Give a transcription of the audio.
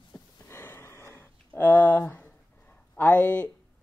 I.